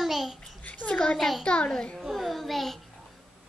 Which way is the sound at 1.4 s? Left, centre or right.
Left.